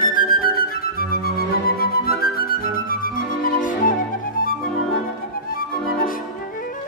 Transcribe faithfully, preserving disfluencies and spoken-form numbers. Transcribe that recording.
(no speech)